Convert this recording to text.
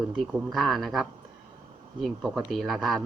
นที่คุ้มค่านะครับ ยิ่งปกติราคา